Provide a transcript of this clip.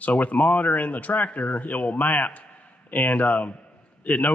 So with the monitor in the tractor, it will map, and it